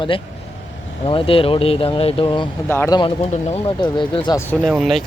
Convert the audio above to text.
అదే మనమైతే రోడ్డు ఈ విధంగా ఇటు దాడదాం అనుకుంటున్నాం, బట్ వెహికల్స్ వస్తూనే ఉన్నాయి.